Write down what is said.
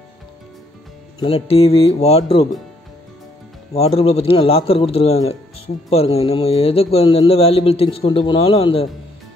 நல்லா டிவி, வார்ட்ரோபில் பார்த்திங்கன்னா லாக்கர் கொடுத்துருக்காங்க. சூப்பராக இருக்குங்க. நம்ம எதுக்கு எந்த வேல்யூபிள் திங்ஸ் கொண்டு போனாலும் அந்த.